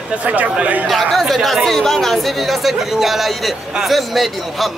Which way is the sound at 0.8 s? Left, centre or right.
Centre.